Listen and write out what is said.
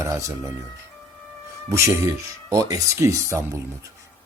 Hazırlanıyor. Bu şehir o eski İstanbul mudur?